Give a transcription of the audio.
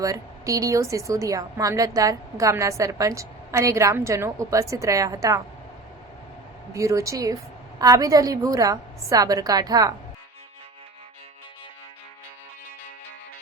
TDO Sisodia, મામલતદાર, ગામના સરપંચ અને ગ્રામજનો ઉપસ્થિત રહ્યા હતા. Bureau chief Abid Ali Bhora, Sabarkantha.